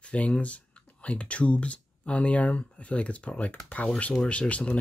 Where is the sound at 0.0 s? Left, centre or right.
Centre.